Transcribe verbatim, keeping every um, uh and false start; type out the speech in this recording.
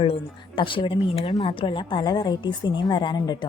ഉള്ളൂ. പക്ഷേ ഇവിടെ മീനുകൾ മാത്രമല്ല, പല വെറൈറ്റീസ് ഇനിയും വരാനുണ്ട് കേട്ടോ.